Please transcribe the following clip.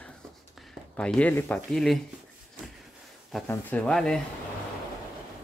Поели, попили, потанцевали.